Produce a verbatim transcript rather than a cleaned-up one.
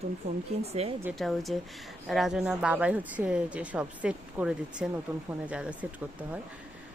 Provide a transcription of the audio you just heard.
নতুন ফোন কিনছে, যেটা ওই যে রাজনা বাবাই হচ্ছে যে সব সেট করে দিচ্ছে, নতুন ফোনে যা যা সেট করতে হয়।